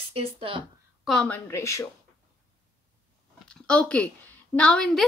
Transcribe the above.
Is the common ratio. Okay, now in this